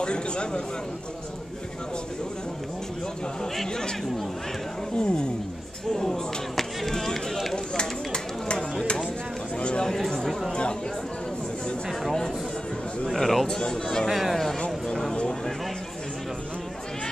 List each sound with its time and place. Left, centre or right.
0.0 s a man's voice: left
4.9 s a man's voice: left
5.9 s a man's voice: centre
7.5 s a sound: left
9.6 s chatter: left
10.5 s a man's voice: left
13.0 s a man's voice: centre
13.5 s a man's voice: left
14.0 s speech: centre
14.3 s speech: centre
14.9 s a sound: centre